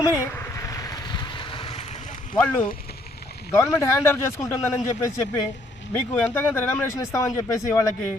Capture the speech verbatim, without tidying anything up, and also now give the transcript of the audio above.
భూమిని వాళ్ళు government hand over చేసుకుంటుందని చెప్పేసి చెప్పి మీకు ఎంతకంత రెమ్యునరేషన్ ఇస్తామని చెప్పేసి వాళ్ళకి.